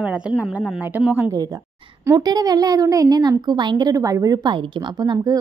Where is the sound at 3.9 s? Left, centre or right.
Right.